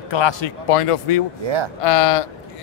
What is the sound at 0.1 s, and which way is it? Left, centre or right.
A man's voice, left.